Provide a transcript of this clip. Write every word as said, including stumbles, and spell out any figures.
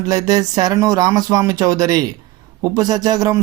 అయితే శరణు రామస్వామి చౌదరి. ఉప్పు సత్యాగ్రహం.